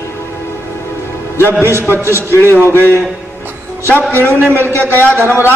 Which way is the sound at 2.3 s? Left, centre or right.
Left.